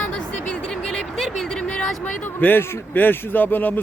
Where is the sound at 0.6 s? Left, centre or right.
Centre.